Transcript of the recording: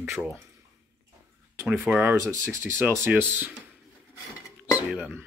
Control. 24 hours at 60 Celsius. See you then.